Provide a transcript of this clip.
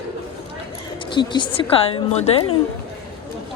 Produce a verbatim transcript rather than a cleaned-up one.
Такі якісь цікаві моделі.